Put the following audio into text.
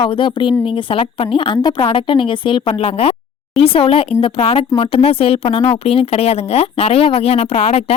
ஆகுது அப்படின்னு நீங்கள் செலக்ட் பண்ணி அந்த ப்ராடக்ட்டை நீங்கள் சேல் பண்ணலாங்க. மீஷோவில் இந்த ப்ராடக்ட் மட்டும்தான் சேல் பண்ணணும் அப்படின்னு கிடையாதுங்க. நிறைய வகையான ப்ராடக்டை.